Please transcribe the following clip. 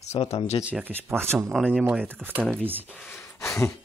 Co tam, dzieci jakieś płaczą, ale nie moje, tylko w telewizji.